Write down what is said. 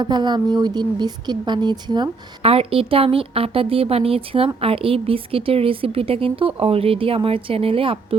বেলা আমি ওই দিন বিস্কিট বানিয়েছিলাম, আর এটা আমি আটা দিয়ে বানিয়েছিলাম। আর এই বিস্কিটের রেসিপিটা কিন্তু অলরেডি আমার চ্যানেলে আপলোড।